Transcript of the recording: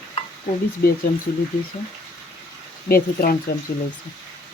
કોબીજ 2 ચમચી લીધી છે, 2થી 3 ચમચી લઈશું.